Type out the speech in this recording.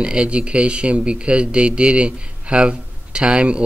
Education because they didn't have time.